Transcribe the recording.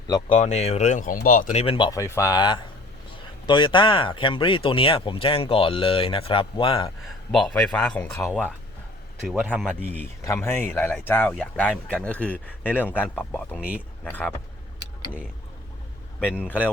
แล้วก็ในเรื่องของเบาะตัวนี้เป็นเบาะไฟฟ้า Toyota Camry ตัวนี้ผมแจ้งก่อนเลยนะครับว่าเบาะไฟฟ้าของเขาอ่ะ ถือว่าทำมาดีทำให้หลาย ๆ เจ้าอยากได้เหมือนกันก็คือในเรื่องของการปรับเบาะตรงนี้นะครับ นี่ เป็นเขาเรียก